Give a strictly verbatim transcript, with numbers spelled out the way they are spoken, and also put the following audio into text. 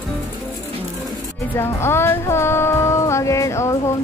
Guys, ang All Home. Again, All Home.